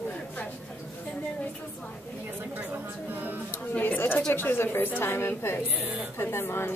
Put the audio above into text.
Yes, I took pictures the first time and put them on.